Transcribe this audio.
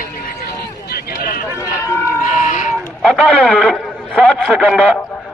आता आले जोडी 7 सेकंद.